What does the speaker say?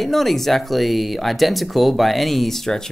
Not exactly identical by any stretch